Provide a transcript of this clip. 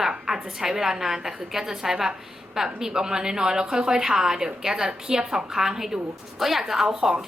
แบบอาจจะใช้เวลานาน แต่คือแก้วจะใช้แบบบีบออกมาน้อยๆแล้วค่อยๆทา เดี๋ยวแก้วจะเทียบสองข้างให้ดู ก็อยากจะเอาของ